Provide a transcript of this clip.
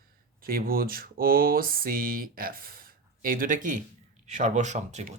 ত্রিভুজ OCF, এই দুটো কি সর্বসম ত্রিভুজ।